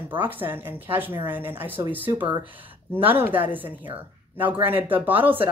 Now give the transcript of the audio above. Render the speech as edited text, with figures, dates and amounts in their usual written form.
Ambroxan and Cashmeran and Iso E Super. None of that is in here. Now, granted, the bottles that